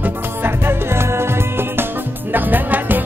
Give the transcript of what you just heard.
Sargal lay ndax danga.